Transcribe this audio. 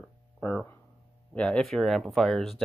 or yeah, if your amplifier is